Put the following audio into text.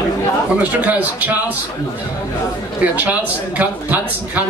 Und das Stück heißt Charleston. Wer Charleston tanzen kann,